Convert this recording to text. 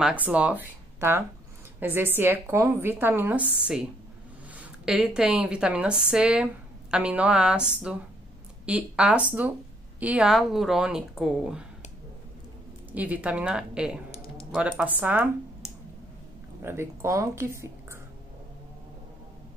Max Love, tá? Mas esse é com vitamina C. Ele tem vitamina C, aminoácido e ácido hialurônico e vitamina E. Bora passar pra ver como que fica.